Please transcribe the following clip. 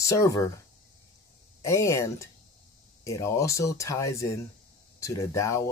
Server, and it also ties in to the Dahua